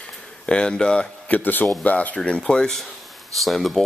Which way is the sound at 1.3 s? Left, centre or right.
Left.